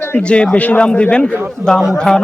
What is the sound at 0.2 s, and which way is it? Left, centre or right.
Speech, left.